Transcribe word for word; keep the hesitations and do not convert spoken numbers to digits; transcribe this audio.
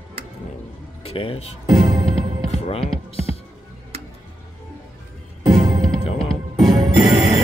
Cash crops. Come on.